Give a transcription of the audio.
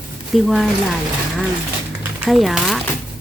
Tiwala lang. Kaya,